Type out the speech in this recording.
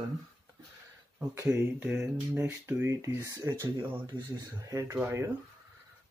Okay, then next to it is actually, oh, this is a hair dryer.